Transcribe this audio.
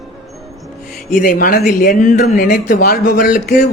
இதை மனதில் என்றும் நினைத்து வாழ்பவர்களுக்கு.